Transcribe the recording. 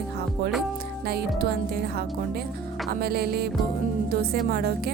ಹಾಕೊಳ್ಳಿ. ನಾ ಇತ್ತು ಅಂತೇಳಿ ಹಾಕ್ಕೊಂಡೆ. ಆಮೇಲೆ ಇಲ್ಲಿ ದೋಸೆ ಮಾಡೋಕ್ಕೆ.